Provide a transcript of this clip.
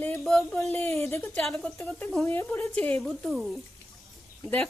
বাবালে, দেখো চান করতে করতে ঘুমিয়ে পড়েছে বুতু। দেখো।